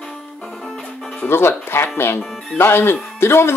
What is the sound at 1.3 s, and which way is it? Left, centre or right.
Speech, left.